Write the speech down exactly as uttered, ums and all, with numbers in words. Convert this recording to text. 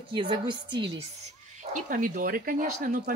Такие загустились. И помидоры, конечно, но